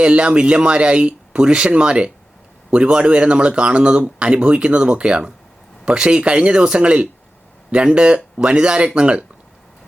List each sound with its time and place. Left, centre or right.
0.0 s a man's voice: right